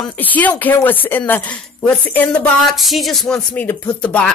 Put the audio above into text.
She don't care what's in the box. She just wants me to put the box.